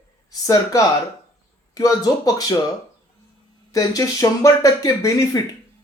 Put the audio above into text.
सरकार किंवा जो पक्ष त्यांचे 100% बेनिफिट.